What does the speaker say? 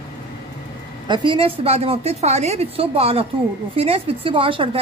في ناس بعد ما بتدفع عليه بتصبه على طول، وفي ناس بتسيبه 10 دقايق.